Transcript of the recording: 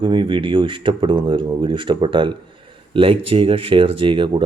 ഈ വീഡിയോ ഇഷ്ടപ്പെടുമെന്ന് കരുതുന്നു. വീഡിയോ ഇഷ്ടപ്പെട്ടാൽ ലൈക്ക് ചെയ്യുക, ഷെയർ ചെയ്യുക. കൂടാതെ.